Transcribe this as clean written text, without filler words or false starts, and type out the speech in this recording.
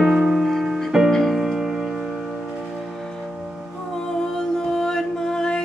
O Lord my